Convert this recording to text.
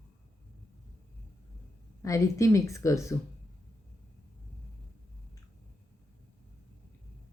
આ રીતે મિક્સ કરશું.